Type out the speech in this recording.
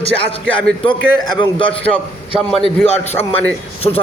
আজকে আমি তোকে এবং দর্শক সম্মানী, ভিউয়ার সম্মানী, সোশ্যাল।